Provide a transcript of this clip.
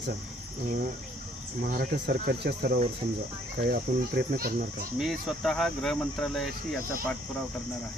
महाराष्ट्र सरकारच्या स्तरावर समजा काही आपण प्रयत्न करणार का? मी स्वतः गृह मंत्रालयाशी याचा पाठपुरावा करणार आहे.